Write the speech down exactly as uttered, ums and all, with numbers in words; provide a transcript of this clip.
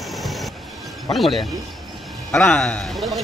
பண்ண முடியல. அதான்.